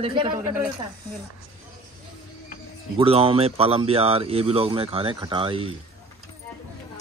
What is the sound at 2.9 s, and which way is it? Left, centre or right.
Speech, centre.